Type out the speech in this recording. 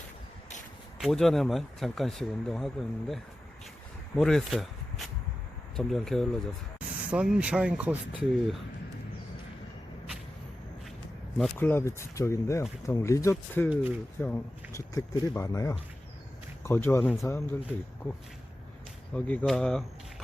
오전에만 잠깐씩 운동하고 있는데 모르겠어요. 점점 게을러져서. 선샤인 코스트 마쿨라 비치 쪽인데요. 보통 리조트형 주택들이 많아요. 거주하는 사람들도 있고, 여기가.